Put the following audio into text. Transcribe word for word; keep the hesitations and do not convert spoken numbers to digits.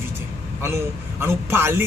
An nou, an nou pale.